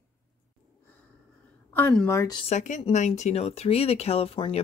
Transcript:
On March 2nd, 1903, the California